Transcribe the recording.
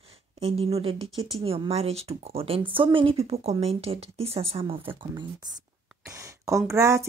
and dedicating your marriage to God. And so many people commented. These are some of the comments. Congrats.